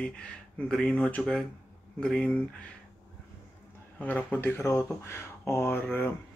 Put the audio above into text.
Green हो चुका है, ग्रीन अगर आपको दिख रहा हो तो। और।